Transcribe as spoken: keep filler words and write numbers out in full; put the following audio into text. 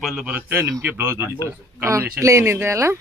ಪಲ್ಲು ಬರುತ್ತೆ ನಿಮಗೆ. ಬ್ಲೌಸ್ ನೋಡಿ, ಕಾಂಬಿನೇಷನ್. ಪ್ಲೇನ್ ಇದೆ ಅಲ್ಲ?